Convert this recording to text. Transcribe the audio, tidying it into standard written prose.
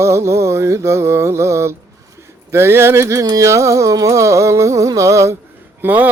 Oy dalal. Değer dünya malına.